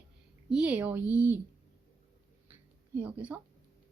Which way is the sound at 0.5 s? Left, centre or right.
Centre.